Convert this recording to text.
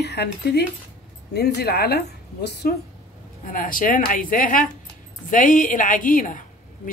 هنبتدي ننزل على، بصوا أنا عشان عايزاها زي العجينة.